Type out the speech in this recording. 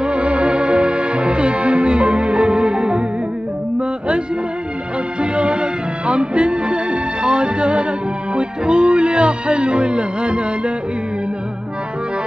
تضنيه. ما أجمل أطيارك عم تنزل عدارك وتقول يا حلو الهنا لقينا.